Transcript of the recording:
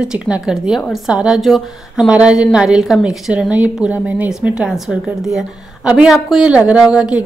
चिकना कर दिया और सारा जो हमारा जो नारियल का मिक्सचर है ना, ये पूरा मैंने इसमें ट्रांसफ़र कर दिया। अभी आपको ये लग रहा होगा कि।